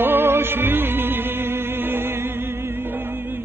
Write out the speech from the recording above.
باشی.